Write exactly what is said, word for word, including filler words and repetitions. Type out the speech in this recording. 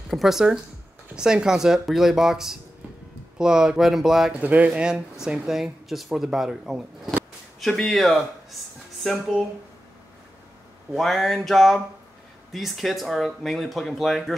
Compressor, same concept, relay box, plug, red and black at the very end, same thing, just for the battery only. Should be a simple wiring job. These kits are mainly plug and play. You're